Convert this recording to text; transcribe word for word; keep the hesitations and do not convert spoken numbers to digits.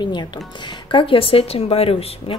Нету. Как я с этим борюсь? Мне